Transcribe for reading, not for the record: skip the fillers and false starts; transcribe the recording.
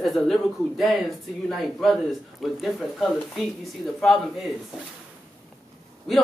As a lyrical dance to unite brothers with different colored feet. You see, the problem is we don't.